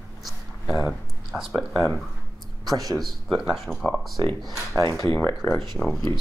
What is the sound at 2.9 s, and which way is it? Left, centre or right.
Speech, centre.